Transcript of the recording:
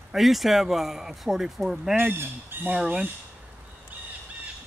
I used to have a 44 Magnum Marlin.